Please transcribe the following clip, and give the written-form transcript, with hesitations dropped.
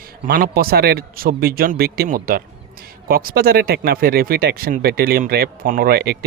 মানব পাচারের 24 জন ভিকটিম উদ্ধার। কক্সবাজারের টেকনাফের rapid action battalion RAB 15 একটি।